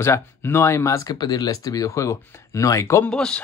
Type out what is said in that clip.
O sea, no hay más que pedirle a este videojuego. No hay combos.